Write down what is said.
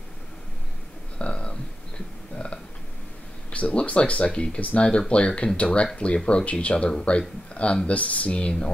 Because it looks like Seki, because neither player can directly approach each other right on this scene.